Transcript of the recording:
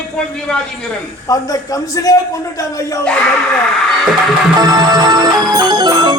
போல் வீராதி வீரன். அந்த கம்சனே கொண்டுட்டாங்க ஐயா உங்க மருமகன்.